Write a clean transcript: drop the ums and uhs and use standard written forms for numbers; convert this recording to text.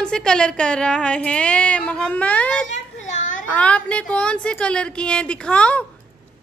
से कलर कर रहा है मोहम्मद? आपने कौन से कलर किए हैं, दिखाओ।